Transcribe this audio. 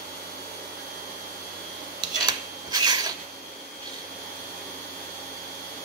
(no speech)